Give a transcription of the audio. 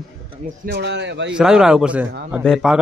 उसने उड़ा रहा है भाई, सिराज उड़ा रहा है ऊपर से। अबे पागल।